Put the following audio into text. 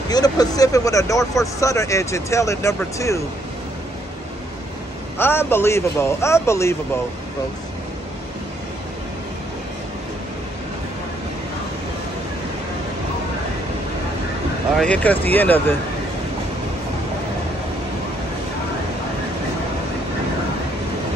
Union Pacific with a Norfolk Southern engine, tailing number 2. Unbelievable, unbelievable, folks. All right, here comes the end of it.